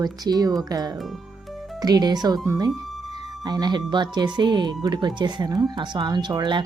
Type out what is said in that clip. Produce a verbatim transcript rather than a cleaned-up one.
వచ్చి ఒక three days అవుతుంది. ఆయన హెడ్ బాత్ చేసి గుడికి వచ్చేసాను. ఆ స్వామిని చూడలేక.